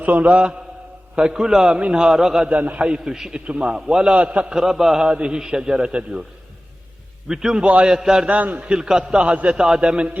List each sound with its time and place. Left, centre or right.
0.0 s a man's voice: right; by 2.5 s centre
2.5 s a man's voice: right
7.3 s a man's voice: centre
8.3 s a man's voice: right
8.7 s a man's voice: centre